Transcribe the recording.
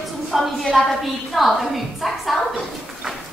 Zum Familienleben beitragen heute, sag selber.